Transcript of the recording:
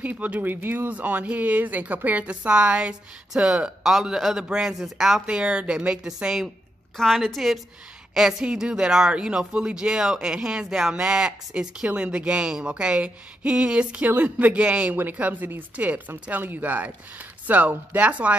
People do reviews on his and compare the size to all of the other brands that's out there that make the same kind of tips as he do that are, you know, fully gel, and hands down, Max is killing the game, okay? He is killing the game when it comes to these tips. I'm telling you guys. So that's why.